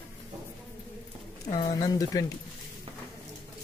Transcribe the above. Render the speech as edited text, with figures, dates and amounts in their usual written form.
ನಂದು 20.